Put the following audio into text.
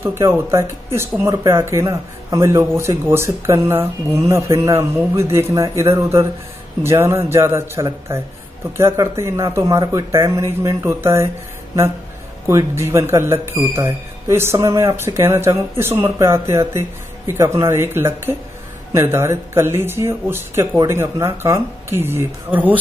तो क्या होता है कि इस उम्र पे आके ना हमें लोगों से गॉसिप करना, घूमना फिरना, मूवी देखना, इधर उधर जाना ज्यादा अच्छा लगता है। तो क्या करते हैं ना, तो हमारा कोई टाइम मैनेजमेंट होता है ना कोई जीवन का लक्ष्य होता है। तो इस समय मैं आपसे कहना चाहूंगा, इस उम्र पे आते आते एक अपना एक लक्ष्य निर्धारित कर लीजिए, उसके अकॉर्डिंग अपना काम कीजिए। और हो।